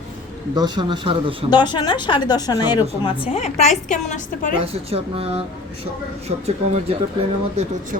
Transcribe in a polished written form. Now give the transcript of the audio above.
10 আনা, 10.5 আনা। 10 আনা, 10.5 আনা এরকম আছে। হ্যাঁ, প্রাইস কেমন আসতে পারে? প্রাইস হচ্ছে আপনার সবচেয়ে কমের যেটা প্লেনের মধ্যে, এটা হচ্ছে।